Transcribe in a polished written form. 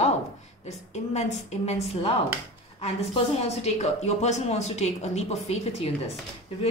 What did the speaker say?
Love. There's immense, immense love. And this person wants to take your person wants to take a leap of faith with you in this. They really